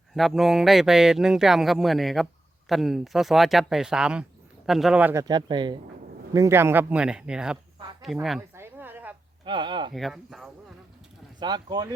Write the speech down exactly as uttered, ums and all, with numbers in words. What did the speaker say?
ดับนงได้ไปหนึ่งแต้มครับเมื่อนี้ครับท่านสสจัดไปสามท่านสารวัตรก็จัดไป หนึ่งแต้มครับเมื่อนี้นี่นะครับทีมงาน อ่าอ่า นี่ครับ สากล